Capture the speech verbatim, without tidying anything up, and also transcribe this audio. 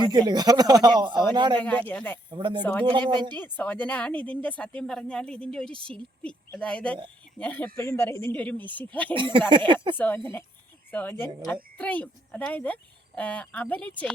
കാരണം സോജൻ, സോജന്റെ അവനാണ് എന്റെ കാര്യം, അതെ. നമ്മുടെ നെടുന്തൂണെന്ന് പറഞ്ഞ സോജനെ പറ്റി, സോജനാണ് ഇതിന്റെ സത്യം പറഞ്ഞാൽ ഇതിന്റെ ഒരു ശില്പി. അതായത് ഞാൻ എപ്പോഴും പറയും, ഇതിന്റെ ഒരു മിശിഹ എന്ന് പറയാം സോജനെ. സോജൻ ഞങ്ങള് അത്രയും, അതായത് അവര്.